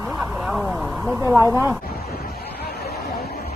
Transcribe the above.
ไม่เป็นไรนะ